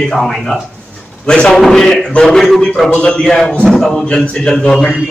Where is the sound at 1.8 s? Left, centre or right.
Centre.